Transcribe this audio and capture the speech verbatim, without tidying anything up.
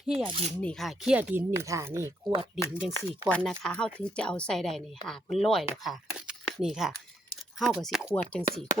เคลียร์ดินนี่ค่ะ เคลียร์ดินนี่ค่ะ นี่ขวดดินจั่งซี้ก่อนนะคะ เราถึงจะเอาใส่ได้นี่ รากมันลอยแล้วค่ะ นี่ค่ะ เราก็สิขวดจั่งซี้